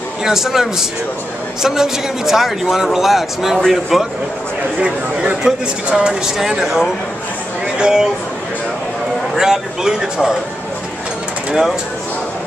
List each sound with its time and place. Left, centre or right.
0.2 s a man's voice: centre
4.8 s speech: centre
7.6 s a sound: centre
9.4 s speech: centre